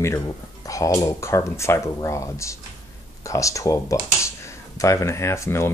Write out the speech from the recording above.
Hollow carbon fiber rods cost 12 bucks. 5.5 mm.